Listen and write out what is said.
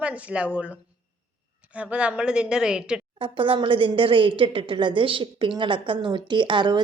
മനസ്സിലാവുള്ളൂ. അപ്പോൾ നമ്മളിതിന്റെ റേറ്റ് ഇട്ടിട്ടുള്ളത് ഷിപ്പിംഗ് അടക്കം 160.